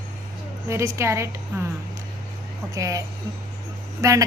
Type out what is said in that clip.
Where is carrot? Okay. బెండకాయ.